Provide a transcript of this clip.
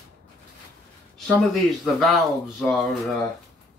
Some of these, the valves are